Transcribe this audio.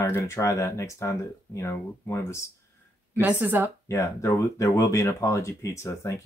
I are going to try that next time that, you know, one of us messes up. Yeah, there will be an apology pizza. Thank